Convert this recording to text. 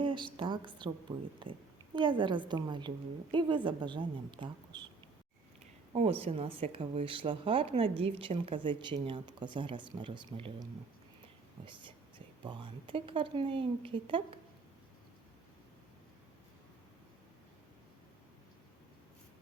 Теж так зробити. Я зараз домалюю, і ви за бажанням також. Ось у нас яка вийшла гарна дівчинка-зайченятко. Зараз ми розмалюємо ось цей бантик гарненький, так?